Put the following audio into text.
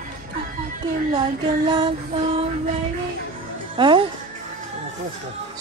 I like it, like it, like it, eh?